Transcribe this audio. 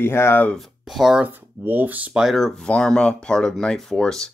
We have Parth, Wolf Spider, Varma, part of Night Force.